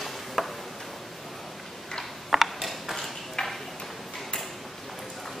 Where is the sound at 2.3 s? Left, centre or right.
Centre.